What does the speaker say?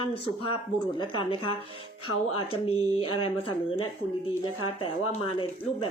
านสุภาพบุรุษแล้วกันนะคะ เขาอาจจะมีอะไรมาเสนอแนะคุณดีๆนะคะ แต่ว่ามาในรูปแบบ